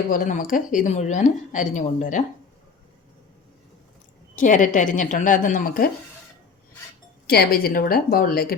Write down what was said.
ഇതുപോലെ നമുക്ക് ഇത് മുഴുവൻ അരിഞ്ഞു കൊണ്ടുവരാം. ക്യാരറ്റ് അരിഞ്ഞിട്ടുണ്ട്. അത് നമുക്ക് ക്യാബേജിന്റെ കൂടെ ബൗളിലേക്ക്.